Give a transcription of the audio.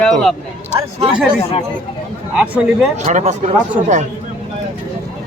800 নিবে। 5.5 করে 500।